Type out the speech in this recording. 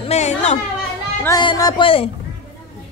No puede.